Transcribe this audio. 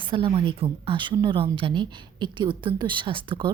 আসসালামু আলাইকুম। আসন্ন রমজানে একটি অত্যন্ত স্বাস্থ্যকর।